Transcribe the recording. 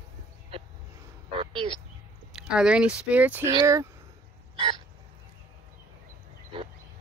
Are there any spirits here?